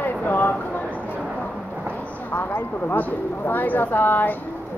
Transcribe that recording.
押さないでください。